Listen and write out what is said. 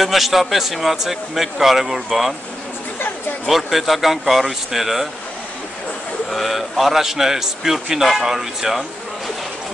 Մշտապես իմացեք մեկ կարևոր բան, որ պետական կառույցները, առաջնահերթ Սփյուռքի նախարարության,